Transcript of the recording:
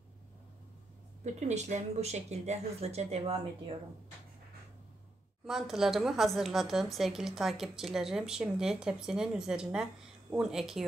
Bütün işlemi bu şekilde hızlıca devam ediyorum. Mantılarımı hazırladım sevgili takipçilerim. Şimdi tepsinin üzerine un ekiyorum.